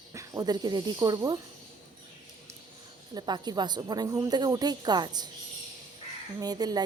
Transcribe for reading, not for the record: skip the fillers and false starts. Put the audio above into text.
ওদেরকে রেডি করব। তাহলে পাখির বাস, মানে ঘুম থেকে উঠেই কাজ মেয়েদের।